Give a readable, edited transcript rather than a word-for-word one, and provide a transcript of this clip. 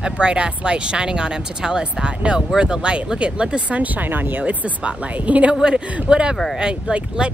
a bright ass light shining on them to tell us that. No, we're the light. Let the sun shine on you. It's the spotlight, you know, whatever. Like, let